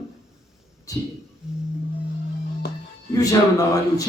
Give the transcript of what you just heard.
유시아로 나가지고.